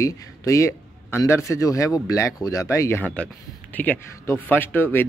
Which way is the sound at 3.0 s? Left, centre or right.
Centre.